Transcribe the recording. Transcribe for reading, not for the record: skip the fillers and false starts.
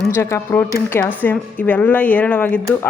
ರಂಜಕ, protein, calcium ಇವೆಲ್ಲ ಹೇರಳವಾಗಿದ್ದು.